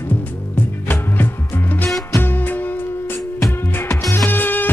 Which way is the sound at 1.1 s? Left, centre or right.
Left.